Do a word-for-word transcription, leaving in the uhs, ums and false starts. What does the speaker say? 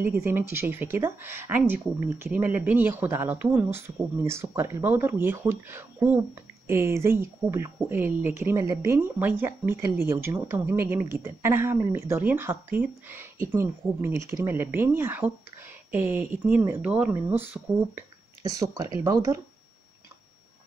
زي ما انت شايفه كده. عندي كوب من الكريمة اللباني ياخد على طول نص كوب من السكر البودر، وياخد كوب آه زي كوب الكريمة اللباني مية متلجه، ودي نقطة مهمة جامد جدا. أنا هعمل مقدارين، حطيت اتنين كوب من الكريمة اللباني، هحط آه اتنين مقدار من نص كوب السكر البودر.